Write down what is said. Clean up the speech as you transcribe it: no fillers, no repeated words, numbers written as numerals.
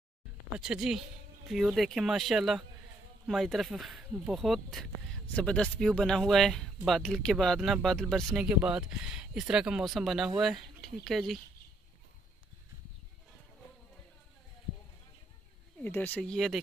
अच्छा जी, व्यू देखें माशाल्लाह, हमारी तरफ बहुत ज़बरदस्त व्यू बना हुआ है। बादल के बाद ना, बादल बरसने के बाद इस तरह का मौसम बना हुआ है। ठीक है जी, इधर से ये देख।